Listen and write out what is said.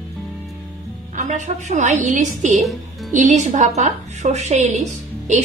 আমরা সব সময় ইলিশ দিয়ে ইলিশ ভাপা, সর্ষে ইলিশ এই